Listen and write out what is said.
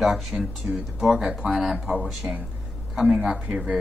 Introduction to the book I plan on publishing coming up here very